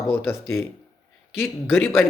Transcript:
राबवत असते की गरीब आणि.